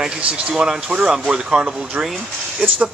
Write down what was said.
1961 on Twitter, on board the Carnival Dream. It's the